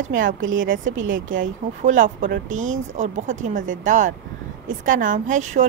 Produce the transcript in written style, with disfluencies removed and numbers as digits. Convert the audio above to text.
आज मैं आपके लिए रेसिपी लेके आई हूँ full of proteins और बहुत ही मज़ेदार। इसका नाम है।